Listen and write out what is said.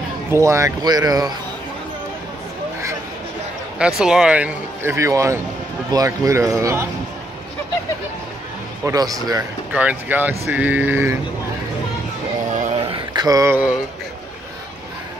Black Widow. That's a line if you want the Black Widow. What else is there? Guardians of the Galaxy, Coke.